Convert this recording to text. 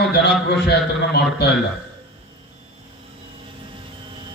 ಜನಾಕ್ರೋಶ ಯಾತ್ರೆನ ಮಾಡ್ತಾ ಇಲ್ಲ.